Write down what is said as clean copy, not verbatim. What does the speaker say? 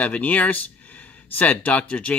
7 years, said Dr.